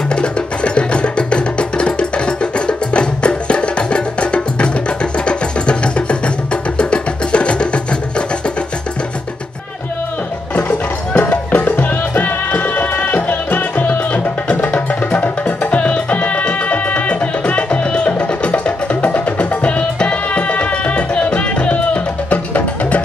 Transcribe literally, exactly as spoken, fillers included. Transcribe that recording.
(no speech)